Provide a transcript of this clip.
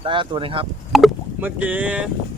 ได้แล้วตัวหนึงครับ เมื่อกี้